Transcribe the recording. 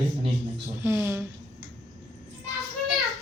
आणि एक नाही, सॉरी.